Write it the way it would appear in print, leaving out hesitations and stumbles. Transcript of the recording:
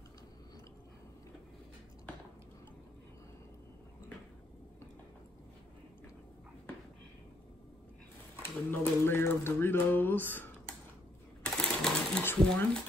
Another layer of Doritos on each one.